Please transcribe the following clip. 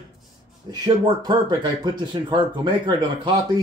It should work perfect. I put this in Carveco Maker. I've done a copy.